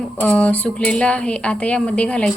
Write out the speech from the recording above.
सुकलेलं आहे. आता यामध्ये घालायचे.